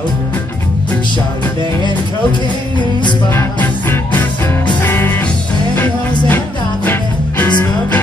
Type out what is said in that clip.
Chardonnay and cocaine in the spa. Pantyhose and document, smoking.